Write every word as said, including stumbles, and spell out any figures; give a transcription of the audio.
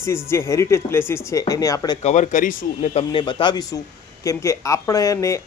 જે heritage places છે એને આપણે કવર કરીશું ને તમને બતાવીશું, કેમ કે આપણને.